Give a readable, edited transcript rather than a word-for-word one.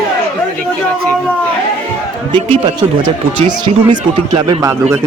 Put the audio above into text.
দেখতে পাচ্ছি এই মুহূর্তে। দেখতেই পাচ্ছ 2025 শ্রীভূমি স্পোর্টিং ক্লাবের মা দুর্গা।